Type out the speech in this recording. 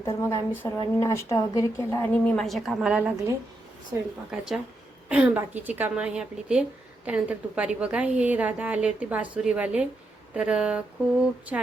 तर मग आम्ही सर्वांनी नाश्ता वगैरे केला आणि मी माझ्या कामाला लागले स्वयंपाकाच्या. बाकीची कामं आहे आपली ते. त्यानंतर दुपारी बघा, हे दादा आले होते बासुरीवाले, तर खूप छान.